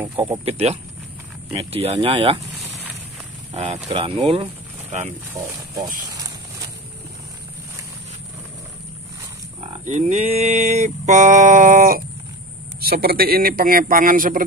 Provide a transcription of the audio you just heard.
kokopit ya, medianya ya, granul dan kompos. Nah, ini seperti ini pengepangan seperti